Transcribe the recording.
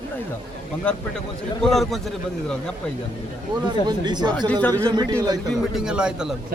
ಇಲ್ಲ, ಬಂಗಾರಪೇಟೆಗೆ ಒಂದ್ಸರಿ, ಕೋಲಾರಕ್ಕೆ ಒಂದ್ಸರಿ ಬಂದಿದ್ರಲ್ಲ, ಜ್ಞಾಪಕ ಇದೆಯಾ ನಿಮಗೆ? ಮೀಟಿಂಗ್ ಎಲ್ಲ ಆಯ್ತಲ್ಲ.